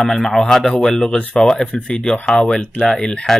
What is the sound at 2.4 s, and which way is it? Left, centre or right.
Speech, left.